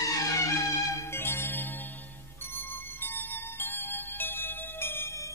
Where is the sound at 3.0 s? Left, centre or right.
Left.